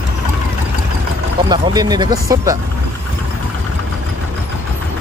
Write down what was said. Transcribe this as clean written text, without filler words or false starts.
ความหนักของดินนี่ก็สุดอะ